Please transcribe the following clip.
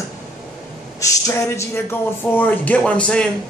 strategy they're going for. You get what I'm saying?